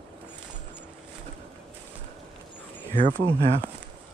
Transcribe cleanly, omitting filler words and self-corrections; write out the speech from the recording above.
Careful now.